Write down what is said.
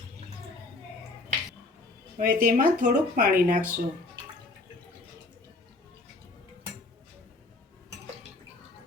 હવે તેમાં થોડુંક પાણી નાખશું.